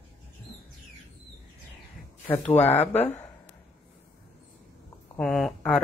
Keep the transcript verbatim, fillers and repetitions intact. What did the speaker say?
Catuaba com